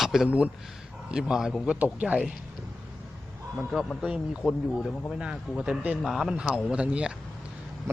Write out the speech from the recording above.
ไปทางนู้น ยิบหายผมก็ตกใจ มันก็ยังมีคนอยู่แต่มันก็ไม่น่ากลัวเต็มเต้นหมามันเห่ามาทางนี้